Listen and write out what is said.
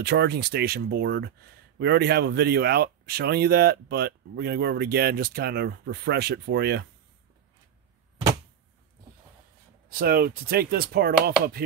The charging station board. We already have a video out showing you that, but we're going to go over it again, just kind of refresh it for you. So to take this part off up